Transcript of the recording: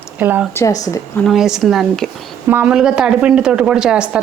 ఇలా వచ్చేస్తుంది మనం వేసిన దానికి. మామూలుగా తడిపిండితోటి కూడా చేస్తారు.